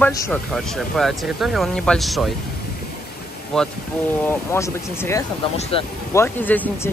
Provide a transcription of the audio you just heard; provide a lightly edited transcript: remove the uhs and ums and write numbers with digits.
Большой, короче, по территории он небольшой. Вот, может быть, интересно, потому что горки здесь интересные.